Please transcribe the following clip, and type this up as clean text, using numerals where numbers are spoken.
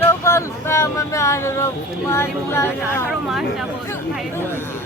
18 মাস যাবত ভাইয়ের সাথে।